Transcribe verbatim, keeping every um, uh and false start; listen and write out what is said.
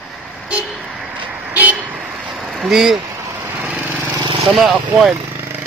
لسماع أقوال.